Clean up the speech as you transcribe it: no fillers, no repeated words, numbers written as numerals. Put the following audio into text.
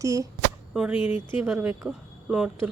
ನೋಡಿರಿ, ಈ ರೀತಿ ಬರಬೇಕು. ನೋಡ್ತಿರ್.